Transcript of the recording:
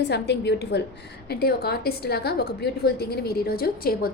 Something beautiful. అంటే ఒక artist లాగా ఒక బ్యూటిఫుల్ థింగ్ని మీరు ఈరోజు చేయబోతున్నారు.